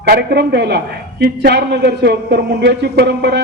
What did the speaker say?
कार्यक्रम ठेवला की 4 नगरसेवक, तर मुंडव्याची परंपरा.